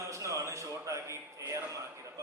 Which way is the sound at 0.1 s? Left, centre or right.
Right.